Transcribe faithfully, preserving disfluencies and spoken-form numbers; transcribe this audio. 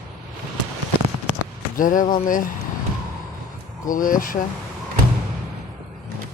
Деревами колише.